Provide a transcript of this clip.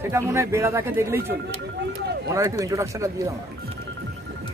সেটা মনে হয় বেড়াদাকে দেখলেই চলবে। ওনার একটু ইন্ট্রোডাকশনটা দিয়ে দাও না।